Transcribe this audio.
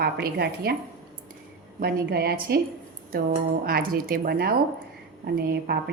પાપડી ગાંઠિયા બની ગયા છે. તો આ જ રીતે બનાવો અને પાપડી.